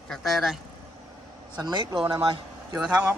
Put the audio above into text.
Cạc te đây, xanh miết luôn em ơi, chưa tháo ốc.